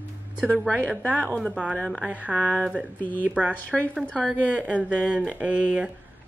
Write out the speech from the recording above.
To the right of that on the bottom, I have the brass tray from Target and then a